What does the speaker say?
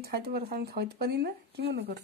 খাইতে পারো, আমি খাওয়াইতে পারি না, কি মনে করছো?